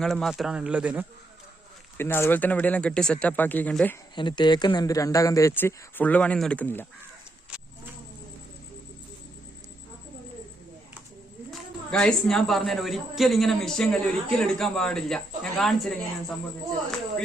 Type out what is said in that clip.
മാത്രമാണ് ഉള്ളതിന്. പിന്നെ അതുപോലെ തന്നെ ഇവിടെയെല്ലാം കെട്ടി സെറ്റപ്പ് ആക്കിയിട്ടുണ്ട്. ഇനി തേക്കുന്നുണ്ട്, രണ്ടാകം തേച്ച് ഫുള്ള് പണിയൊന്നും എടുക്കുന്നില്ല. ഗൈസ്, ഞാൻ പറഞ്ഞുതരാം, ഒരിക്കലും ഇങ്ങനെ മിഷ്യൻ കല്ല് ഒരിക്കലും എടുക്കാൻ പാടില്ല. ഞാൻ കാണിച്ചില്ല എങ്ങനെയാണ് സംഭവം വെച്ചാൽ.